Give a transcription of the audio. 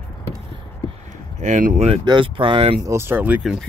And when it does prime, it'll start leaking